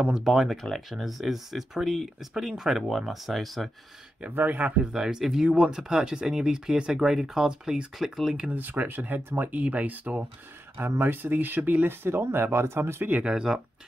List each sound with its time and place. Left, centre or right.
0.0 s speech: centre
4.5 s speech: right
4.7 s speech: centre
8.5 s speech: right
9.6 s speech: right
10.8 s speech: right
13.2 s speech: centre